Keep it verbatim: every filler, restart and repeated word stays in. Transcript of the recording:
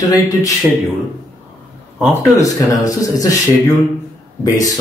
Iterated schedule after risk analysis is a schedule baseline.